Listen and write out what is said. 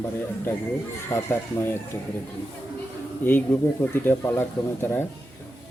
একটা গ্রুপ, 7, 8, 9 একটা করে গ্রুপ। এই গ্রুপে প্রতিটা পালাক্রমে তারা।